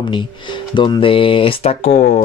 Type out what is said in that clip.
Romney, donde está con